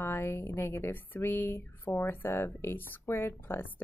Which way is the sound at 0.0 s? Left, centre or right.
Left.